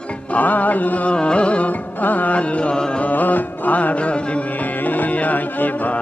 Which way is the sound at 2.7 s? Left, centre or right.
Left.